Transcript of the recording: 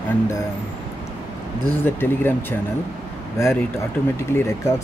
And this is the Telegram channel where it automatically records.